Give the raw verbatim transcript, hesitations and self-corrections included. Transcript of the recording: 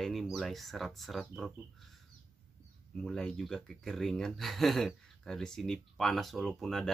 Ini mulai serat-serat, broku, mulai juga kekeringan. Karena di sini panas walaupun ada.